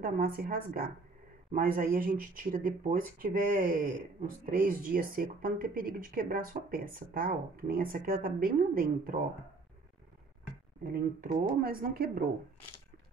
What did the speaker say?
Da massa e rasgar. Mas aí a gente tira depois que tiver uns 3 dias seco, pra não ter perigo de quebrar a sua peça, tá? Ó, que nem essa aqui, ela tá bem lá dentro, ó. Ela entrou, mas não quebrou.